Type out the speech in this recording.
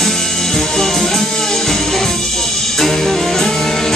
(no speech)